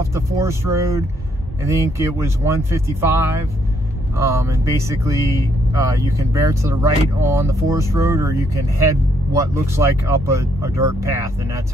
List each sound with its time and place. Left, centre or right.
0.1 s speech: centre